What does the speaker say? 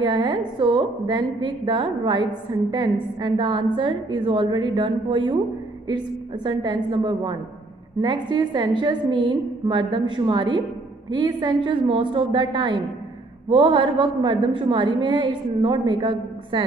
गया है। So then pick the right sentence and the answer is already done for you. It's sentence number 1. Next is census mean मर्दमशुमारी। He is census most of the time. वो हर वक्त मर्दमशुमारी में है। It's not make a sense.